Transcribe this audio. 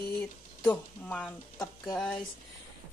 Tuh, mantap guys.